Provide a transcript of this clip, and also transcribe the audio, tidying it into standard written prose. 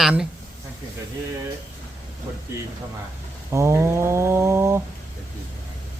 านนี่ นั่นเพียงแต่ที่คนจีนเข้ามา อ๋อ คนจีนเข้ามา